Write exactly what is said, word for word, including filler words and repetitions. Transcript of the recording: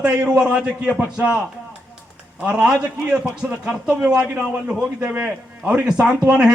ಇರುವ ರಾಜಕೀಯ ಪಕ್ಷ, ಆ ರಾಜಕೀಯ ಪಕ್ಷದ ಕರ್ತವ್ಯವಾಗಿ ನಾವು ಅಲ್ಲಿ ಹೋಗಿದ್ದೇವೆ, ಅವರಿಗೆ ಸಾಂತ್ವನ.